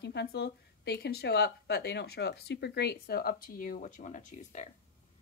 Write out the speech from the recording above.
Pencil. They can show up, but they don't show up super great, so up to you what you want to choose there.